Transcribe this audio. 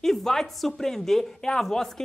E vai te surpreender, é a voz que